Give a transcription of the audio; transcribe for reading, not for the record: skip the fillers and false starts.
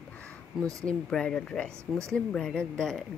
Muslim bridal dress. Muslim bridal